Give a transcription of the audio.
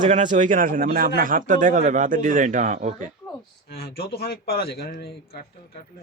যেখানে আছে ওইখানে আসেন, মানে আপনার হাতটা দেখা যাবে, হাতের ডিজাইনটা। হ্যাঁ, ওকে। হ্যাঁ, যতখানি পারা যায়, কারণ এই কাটলে।